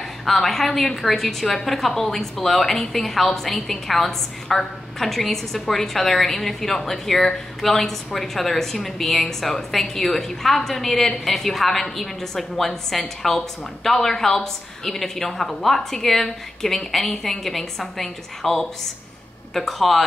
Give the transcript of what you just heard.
I highly encourage you to. I put a couple of links below. Anything helps, anything counts. Our country needs to support each other, and even if you don't live here, we all need to support each other as human beings. So thank you if you have donated, and if you haven't, even just like 1 cent helps, $1 helps. Even if you don't have a lot to give, giving anything, giving something just helps the cause.